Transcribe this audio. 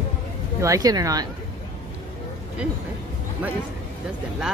You like it or not? But it's just the last.